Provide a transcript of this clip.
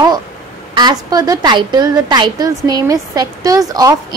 As per the title, the title's name is Sectors of